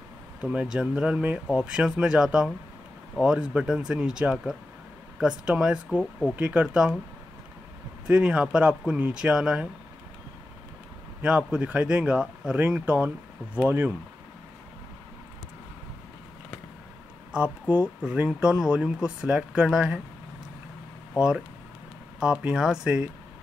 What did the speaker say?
तो मैं जनरल में ऑप्शंस में जाता हूँ और इस बटन से नीचे आकर कस्टमाइज़ को ओके करता हूँ। फिर यहाँ पर आपको नीचे आना है, यहाँ आपको दिखाई देगा रिंगटोन वॉल्यूम। आपको रिंगटोन वॉल्यूम को सिलेक्ट करना है और आप यहाँ से